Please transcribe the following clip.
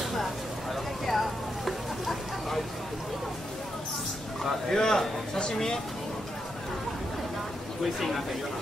Sashimi.